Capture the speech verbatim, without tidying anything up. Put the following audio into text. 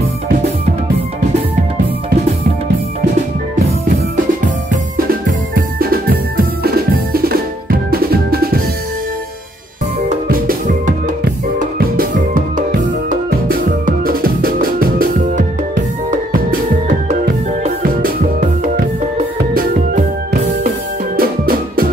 (no speech)